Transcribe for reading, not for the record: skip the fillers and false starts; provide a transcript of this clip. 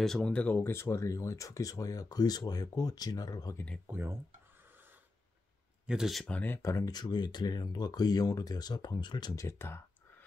소방대가 5개 소화를 이용해 초기 소화에 거의 소화했고 진화를 확인했고요. 8시 반에 발연기 출구의 에틸렌 농도가 거의 0으로 되어서 방수를 정지했다.